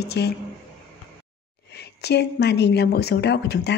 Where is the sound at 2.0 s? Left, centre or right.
Left.